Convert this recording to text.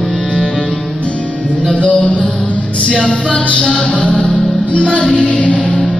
Una donna si affacciava, Maria.